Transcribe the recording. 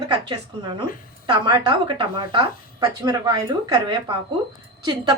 Cut చేసుకున్నాను. టమాటా ఒక టమాటా, పచ్చిమిరపకాయలు, కరివేపాకు,